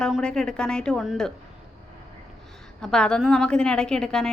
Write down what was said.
കൂടെയൊക്കെ എടുക്കാനായിട്ട് ഉണ്ട്. അപ്പോൾ അതൊന്നും നമുക്കിതിനിടയ്ക്ക് എടുക്കാനായിട്ട്.